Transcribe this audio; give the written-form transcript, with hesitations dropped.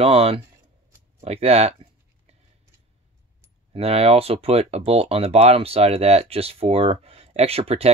On like that. And then I also put a bolt on the bottom side of that just for extra protection.